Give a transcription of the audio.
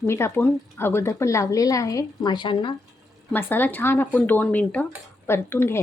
मीठ आपण अगोदर पण लावलेलं आहे माशांना. मसाला छान आपण 2 मिनटं परतून घ्यायचा.